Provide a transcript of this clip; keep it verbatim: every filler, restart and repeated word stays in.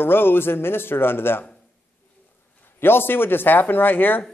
Arose and ministered unto them. Do y'all see what just happened right here?